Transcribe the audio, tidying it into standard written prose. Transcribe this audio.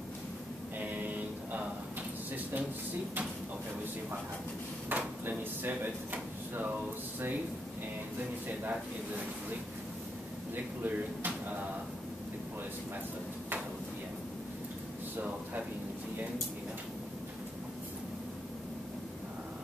And system C. Okay, we see what happened. Let me save it. So save, and let me say that is a Zicler deploys method. So ZM. So type in ZM here.